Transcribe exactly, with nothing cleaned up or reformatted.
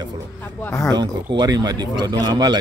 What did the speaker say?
Fɔlɔ. Donc ko wari in ma di fɔlɔ, donc an b'a lajɛ.